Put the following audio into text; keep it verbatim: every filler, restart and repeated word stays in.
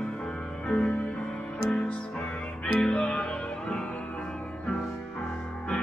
This world below.